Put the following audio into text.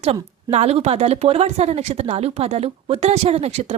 4 పాదాలు, పూర్వాషాఢ నక్షత్రం 4 పాదాలు, ఉత్తరాషాఢ నక్షత్రం.